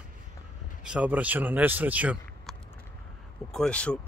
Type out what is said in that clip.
Saobraćajna nesreća u kojoj su